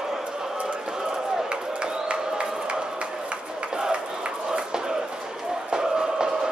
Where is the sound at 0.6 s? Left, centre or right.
Right.